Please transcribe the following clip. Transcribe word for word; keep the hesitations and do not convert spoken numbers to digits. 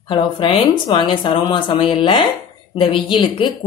Hello friends, வாங்க சரோமா சமையலில் இந்த வெயிலுக்கு.